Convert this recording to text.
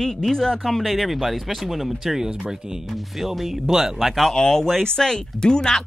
These accommodate everybody, especially when the materials break in, you feel me? But like I always say, do not